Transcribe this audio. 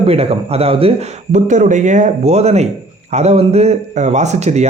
பீடகம், அதாவது புத்தருடைய போதனை, அதை வந்து வாசித்தது.